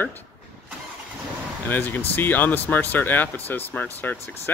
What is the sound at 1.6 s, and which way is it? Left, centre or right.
Speech, left.